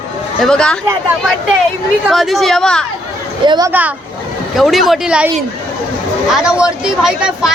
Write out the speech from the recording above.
हे बघा, कधीशी, हे बघा, हे बघा, एवढी मोठी लाईन. आता वरती भाई काय.